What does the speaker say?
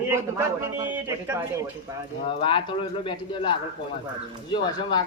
એક જ મિનિટ, એક જ મિનિટ. વાત થોડો એટલો બેઠી દે એટલે આગળ કોમ આવે. જો વસમ.